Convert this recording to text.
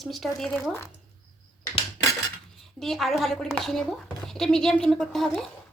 কিশমিশটাও দিয়ে দেবো, দিয়ে আরও ভালো করে মিশিয়ে নেব। এটা মিডিয়াম ফ্লেমে করতে হবে।